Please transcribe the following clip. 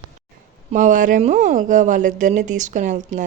మా వారేమో వాళ్ళిద్దరిని తీసుకుని వెళ్తున్నారు.